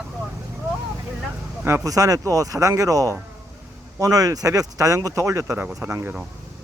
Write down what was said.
부산에 또 4단계로 오늘 새벽 자정부터 올렸더라고, 4단계로.